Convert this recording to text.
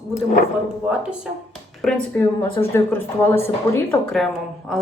Будемо фарбуватися. В принципі, ми завжди користувалися Purito кремом, але